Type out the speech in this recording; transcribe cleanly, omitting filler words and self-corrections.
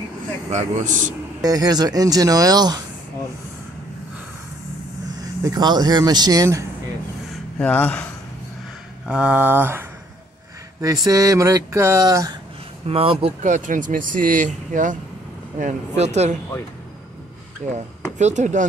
Bagus. Okay, here's our engine oil. They call it here machine. Yes. Yeah. They say mereka mau buka transmisi, ya, and filter. Oil. Yeah, filter dan.